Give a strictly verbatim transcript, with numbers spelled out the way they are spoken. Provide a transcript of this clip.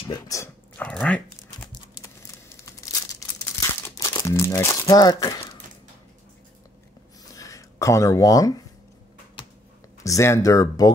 All right. Next pack. Connor Wong, Xander